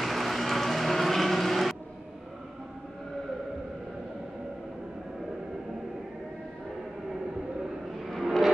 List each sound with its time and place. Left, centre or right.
0.0 s vehicle: centre
8.2 s vehicle: centre